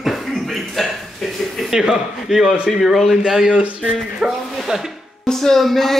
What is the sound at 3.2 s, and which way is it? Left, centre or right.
Speech, centre.